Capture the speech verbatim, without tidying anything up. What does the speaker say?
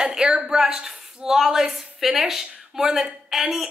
An airbrushed, flawless finish more than any